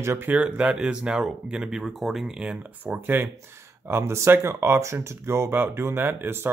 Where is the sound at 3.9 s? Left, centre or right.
Right.